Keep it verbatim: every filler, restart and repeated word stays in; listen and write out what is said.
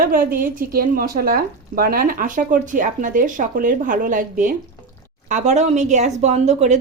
দিয়ে চিকেন মশলা বানান, আশা করছি আপনাদের সকলের ভালো লাগবে। আবারও আমি গ্যাস বন্ধ করে।